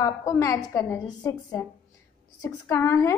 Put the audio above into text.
आपको मैच करना है। जैसे 6 है, 6 कहाँ है?